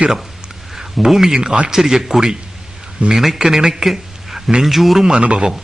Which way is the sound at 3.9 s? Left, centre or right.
Centre.